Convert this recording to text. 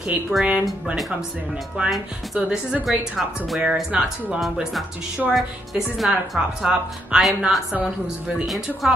Khaite brand when it comes to their neckline. So this is a great top to wear. It's not too long, but it's not too short. This is not a crop top. I am not someone who's really into crop